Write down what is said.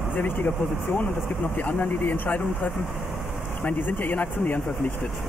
Sehr wichtiger Position und es gibt noch die anderen, die die Entscheidungen treffen. Ich meine, die sind ja ihren Aktionären verpflichtet.